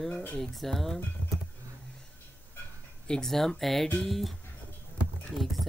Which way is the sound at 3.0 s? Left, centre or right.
Centre.